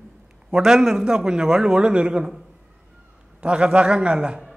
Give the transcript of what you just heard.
உடல்னு இருந்தால் கொஞ்சம் வலுவலுன்னு இருக்கணும். தக தகங்கல்ல.